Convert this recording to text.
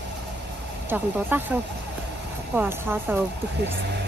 Жоохон дулаахан уухгүй бол хоолой өвдөх.